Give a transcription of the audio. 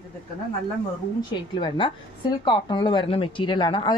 നിൽക്കുന്ന നല്ല മെറൂൺ ഷെയ്ഡിൽ വരുന്ന സിൽക്ക് കോട്ടണിൽ വരുന്ന മെറ്റീരിയലാണ്.